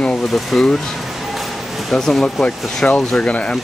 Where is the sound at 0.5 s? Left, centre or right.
Centre.